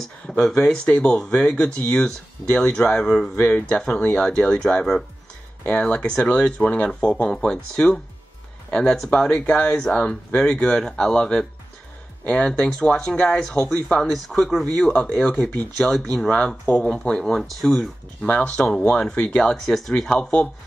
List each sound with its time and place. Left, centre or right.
0.3 s speech: centre
14.0 s speech: centre
14.9 s speech: left; by 17.8 s centre
18.2 s speech: centre
19.5 s speech: centre
19.9 s speech: centre